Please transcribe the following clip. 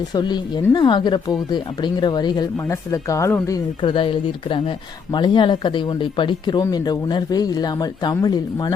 சொல்லி என்ன ஆகிற போகுது அப்படிங்கிற வரிகள் மனசுல காலொன்றி நிற்கிறதா எழுதியிருக்கிறாங்க. மலையாள கதை ஒன்றை படிக்கிறோம் என்ற உணர்வே இல்லாமல் தமிழில் மன